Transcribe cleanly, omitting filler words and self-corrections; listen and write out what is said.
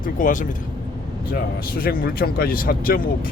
뚫고 왔습니다. 자, 수색물촌까지 4.5km.